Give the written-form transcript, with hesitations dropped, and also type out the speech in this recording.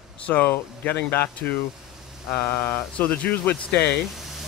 So getting back to, so the Jews would stay.